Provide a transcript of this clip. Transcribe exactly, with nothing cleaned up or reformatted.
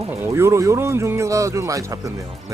어, 요런, 요런 종류가 좀 많이 잡혔네요.